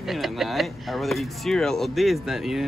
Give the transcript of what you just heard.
At night, I'd rather eat cereal or this than eat.